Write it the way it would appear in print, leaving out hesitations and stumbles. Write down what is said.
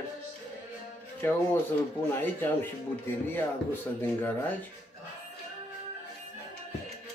Și acum o să-l pun aici, am și butelia adusă din garaj.